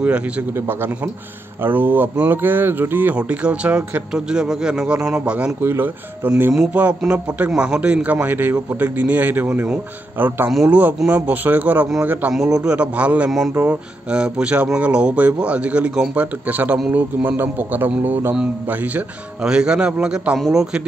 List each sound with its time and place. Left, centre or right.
0.0 s a man's voice: centre
3.2 s speech: centre
5.6 s a man's voice: right
20.3 s speech: centre